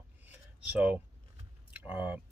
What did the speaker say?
So.